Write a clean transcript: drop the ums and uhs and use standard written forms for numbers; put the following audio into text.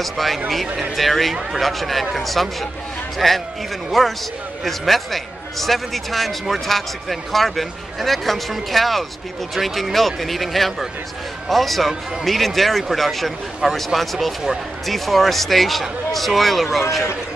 By meat and dairy production and consumption. And even worse is methane, 70 times more toxic than carbon, and that comes from cows, people drinking milk and eating hamburgers. Also, meat and dairy production are responsible for deforestation, soil erosion.